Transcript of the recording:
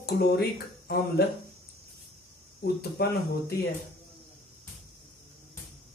Chloric अम्ल उत्पन्न होती है।